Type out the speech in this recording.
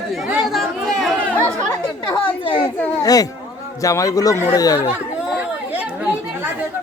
এই জামাইগুলো মরে যাবে।